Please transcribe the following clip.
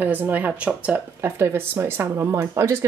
Hers, and I had chopped up leftover smoked salmon on mine. I'm just going